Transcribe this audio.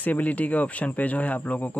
Accessibility के option पे जो है आप लोगों को।